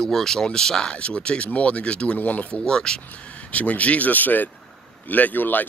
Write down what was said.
Works on the side. So it takes more than just doing wonderful works. See, when Jesus said, let your light